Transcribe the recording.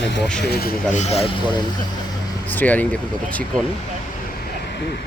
বসে, যিনি গাড়ি ড্রাইভ করেন। স্টিয়ারিং দেখুন কত চিকন।